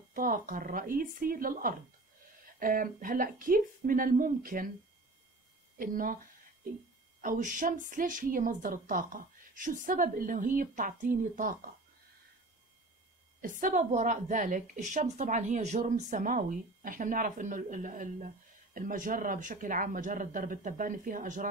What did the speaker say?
الطاقة الرئيسي للأرض. هلأ كيف من الممكن إنه أو الشمس ليش هي مصدر الطاقة؟ شو السبب إنه هي بتعطيني طاقة؟ السبب وراء ذلك الشمس طبعا هي جرم سماوي، احنا بنعرف انه المجرة بشكل عام، مجرة درب التبانة فيها أجرام.